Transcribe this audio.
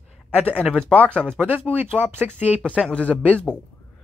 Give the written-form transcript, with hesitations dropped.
at the end of its box office. But this movie dropped 68%, which is abysmal.